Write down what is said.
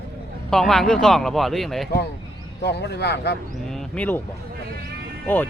ท้องว่างหรือท้องหรอพ่อหรือยังไง ท้องไม่ได้ว่างครับ มีลูกบ่โอ้